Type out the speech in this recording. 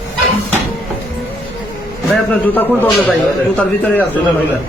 ভাই আপনার জুতা খুলতে হবে ভাই, জুতার ভিতরে আছে।